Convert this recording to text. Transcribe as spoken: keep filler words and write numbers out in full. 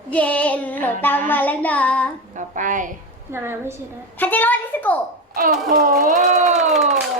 เย็นหนูตามมาแล้วนะ ต่อไป ยังไงไม่ใช่นะ ทันจิโร่นิสโกะ โอ้โห